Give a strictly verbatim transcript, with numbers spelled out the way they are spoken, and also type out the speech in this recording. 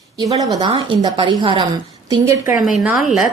இவ்வளவுதான் இந்த பரிகாரம். திங்கட்கிழமை நாள்ல.